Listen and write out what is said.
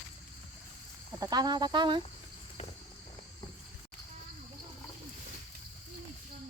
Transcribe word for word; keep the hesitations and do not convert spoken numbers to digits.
เอาตะกร้ามาเอาตะกร้ามา